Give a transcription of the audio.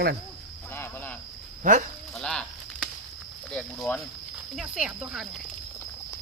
นั่น ปลาร้าปลาร้า ฮะ ปลาร้าปลาแดกอุดร เนี่ยแสบตัวค่ะเนี่ย